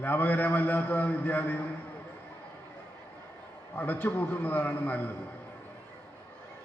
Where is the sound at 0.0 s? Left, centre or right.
Left.